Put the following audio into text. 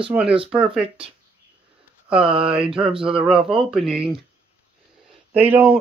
This one is perfect in terms of the rough opening. They don't.